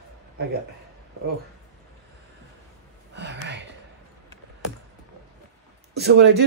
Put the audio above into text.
I got, oh, all right. So what I did